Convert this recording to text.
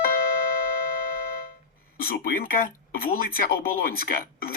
Зупинка вулиця Оболонська.